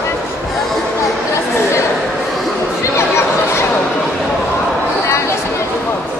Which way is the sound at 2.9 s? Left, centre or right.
Left.